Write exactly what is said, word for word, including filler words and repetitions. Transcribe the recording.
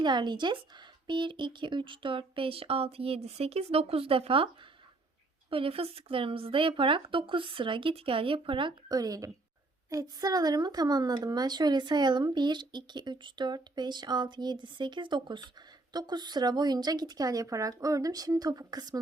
İlerleyeceğiz. bir, iki, üç, dört, beş, altı, yedi, sekiz, dokuz defa böyle fıstıklarımızı da yaparak dokuz sıra git gel yaparak örelim. Evet, sıralarımı tamamladım ben. Şöyle sayalım. bir, iki, üç, dört, beş, altı, yedi, sekiz, dokuz. dokuz sıra boyunca git gel yaparak ördüm. Şimdi topuk kısmını